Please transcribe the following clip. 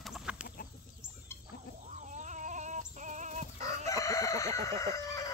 (no speech)